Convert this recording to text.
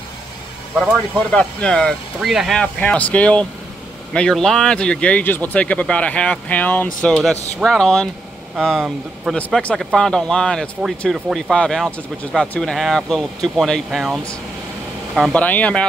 But I've already put about 3.5 pound scale. Now your lines and your gauges will take up about a half pound, so that's right on. From the specs I could find online, it's 42 to 45 ounces, which is about 2.5, little 2.8 pounds. But I am out.